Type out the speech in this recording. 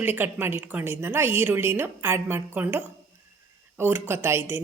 ಈರುಳ್ಳಿ ಕಟ್ ಮಾಡಿ ಇಟ್ಕೊಂಡಿದ್ನಲ್ಲ, ಈರುಳ್ಳಿನೂ ಆ್ಯಡ್ ಮಾಡಿಕೊಂಡು ಹುರ್ಕೊತಾ ಇದ್ದೀನಿ.